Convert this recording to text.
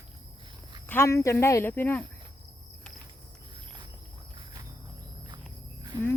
ทำจนได้เลยพี่น้อง